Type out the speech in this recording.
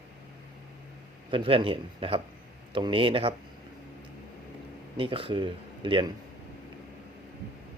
เพื่อนๆเห็นนะครับ ตรงนี้นะครับ นี่ก็คือเหรียญ